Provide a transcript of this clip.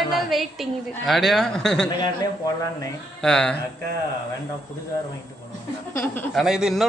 நாள் வெயிட்டிங் இது. அப்படியா? அந்த கார்லயே போடலான்னு. அக்கா வேண்டாம், புது கார் வாங்கிட்டு போனோம். ஆனால் இது இன்னும்.